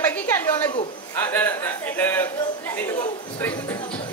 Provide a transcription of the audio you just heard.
Bagikan dia orang lagu. Ah, dah. Kita ni tunggu straight.